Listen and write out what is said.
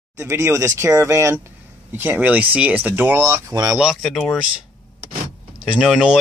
The video of this caravan, you can't really see it. It's the door lock. When I lock the doors, there's no noise.